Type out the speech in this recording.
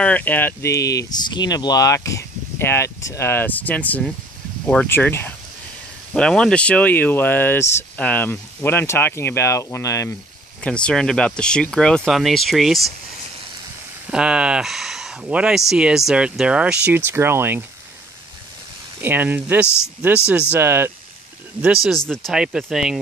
At the Skeena block at Stinson Orchard. What I wanted to show you was what I'm talking about when I'm concerned about the shoot growth on these trees. What I see is there are shoots growing, and this is the type of thing.